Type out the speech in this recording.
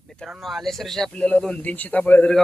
मित्रांनो, आले सरशी आपल्याला 2-3 सीताफळ तर.